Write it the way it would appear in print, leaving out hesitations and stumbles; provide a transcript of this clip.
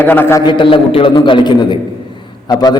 കണക്കാക്കിയിട്ടല്ല കുട്ടികളൊന്നും കളിക്കുന്നത്. അപ്പോൾ അത്.